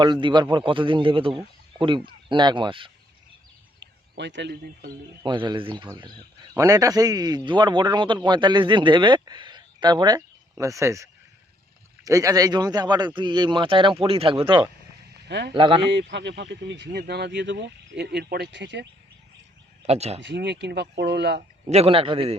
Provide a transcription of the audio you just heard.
ফল দিবার পর কতদিন দেবে তবু? 20 না এক মাস? 45 দিন ফল দেবে। 45 দিন ফল দেবে, মানে এটা সেই জোয়ার বোর্ডের মতন 45 দিন দেবে, তারপরে ব্যাস শেষ। এই আচ্ছা, এই জমিতে আবার তুই এই মাচা এরম পড়েই থাকবে তো? হ্যাঁ, লাগানো? এই ফাঁকে ফাঁকে তুমি ঝিঙের দানা দিয়ে দেবো, এরপরে ছেঁচে। আচ্ছা, ঝিঙে কিংবা করলা যে কোনো একটা দিদি।